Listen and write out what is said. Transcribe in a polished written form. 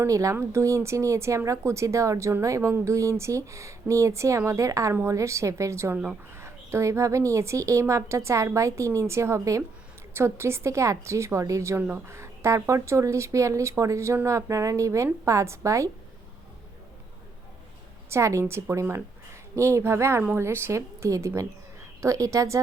নিলাম। 2 ইঞ্চি নিয়েছি আমরা কুচি দেওয়ার জন্য এবং 2 ইঞ্চি নিয়েছি আমাদের আর্মহোলের শেপের জন্য। তো এইভাবে নিয়েছি। এই মাপটা 4 বাই 3 ইঞ্চি হবে 36 থেকে 38 বডির জন্য। তারপর 40-42 বডির জন্য আপনারা নেবেন 5 বাই 4 ইঞ্চি পরিমাণ নিয়ে এইভাবে আর্মহোলের শেপ দিয়ে দিবেন। তো এটা।